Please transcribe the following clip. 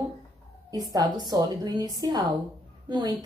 Estado sólido inicial. No